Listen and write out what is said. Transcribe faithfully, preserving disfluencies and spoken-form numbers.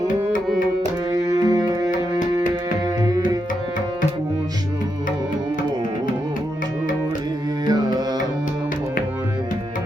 কুসুম ঝরিয়া পড়ে।